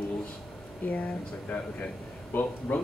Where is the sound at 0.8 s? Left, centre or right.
Left.